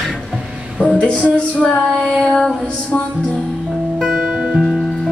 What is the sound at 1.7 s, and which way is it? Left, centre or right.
Child singing, centre.